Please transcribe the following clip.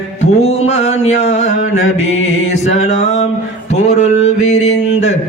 பூமான் யா நபி சலாம். பொருள் விரிந்த.